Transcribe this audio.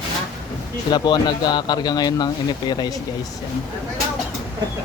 Sila po ang nagkakarga ngayon ng NFA rice, guys. Yan.